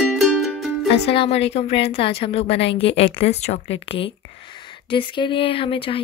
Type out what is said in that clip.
अस्सलाम वालेकुम फ्रेंड्स, आज हम लोग बनाएंगे eggless chocolate cake, जिसके लिए हमें चाहिए।